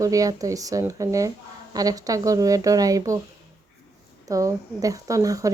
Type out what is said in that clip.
করিয়া থইছইন এখানে। আর একটা গরুয়ে ডরাইব, তো দেখতো না।